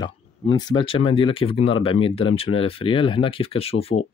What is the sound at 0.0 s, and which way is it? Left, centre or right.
Speech, centre.